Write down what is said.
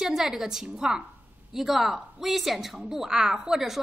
现在这个情况一个危险程度啊，或者说。